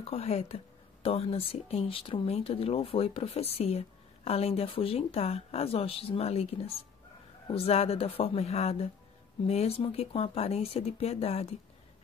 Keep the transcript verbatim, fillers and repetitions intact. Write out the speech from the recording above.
Correta, torna-se em instrumento de louvor e profecia, além de afugentar as hostes malignas. Usada da forma errada, mesmo que com aparência de piedade,